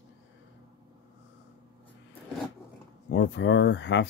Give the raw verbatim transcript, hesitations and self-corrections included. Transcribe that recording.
More power, half.